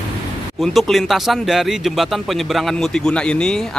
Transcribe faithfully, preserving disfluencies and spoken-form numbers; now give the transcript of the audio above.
Untuk lintasan dari jembatan penyeberangan multiguna ini.